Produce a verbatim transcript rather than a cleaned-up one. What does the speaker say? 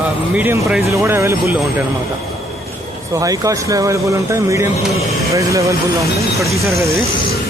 Medium ప్రైస్లో కూడా అవైలబుల్లో ఉంటాయి అన్నమాట. సో హై కాస్ట్లో అవైలబుల్ ఉంటాయి, మీడియం ప్రైస్లో అవైలబుల్లో ఉంటాయి. ఇక్కడ చూసారు కదా ఇది.